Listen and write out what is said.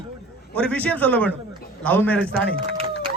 ஒரு விஷயம் சொல்ல வேண்டும், லவ் மேரேஜ் தானே.